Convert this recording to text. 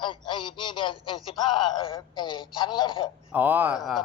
ไอ้นี่เนี่ยไอ้15ชั้นแล้วเนี่ย อ๋อ